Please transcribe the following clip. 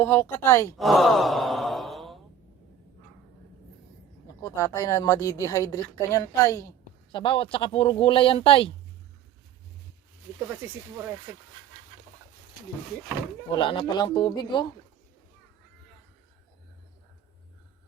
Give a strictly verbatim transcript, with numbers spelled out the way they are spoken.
Uhaw ka, tay. Naku, tatay, na madidehydrate ka niyan, tay. Sabaw at saka puro gulay yan, tay. Dito ba sisikmura? Wala na palang tubig, oh.